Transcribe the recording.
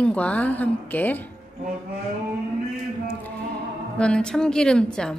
과 함께 이거는 참기름짬.